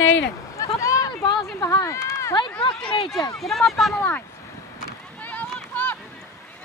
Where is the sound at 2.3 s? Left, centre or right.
Left.